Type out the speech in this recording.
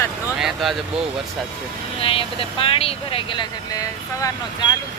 અહીંયા તો આજે બહુ વરસાદ છે. અહીંયા બધા પાણી ભરાઈ ગયેલા છે, એટલે સવારનો ચાલુ જ.